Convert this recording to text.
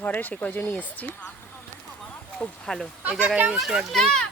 ঘরে সে কয়জনই এসছি। খুব ভালো এই জায়গায় এসে একদিন।